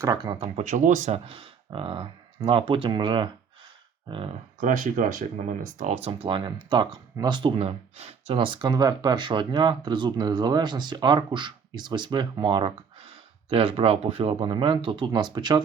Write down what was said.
Кракена там почалося. Ну, а потім вже краще і краще, як на мене, стало в цьому плані. Так, наступне. Це у нас конверт першого дня, тризуб незалежності, аркуш із 8 марок. Теж брав по філабонементу. Тут у нас печатка.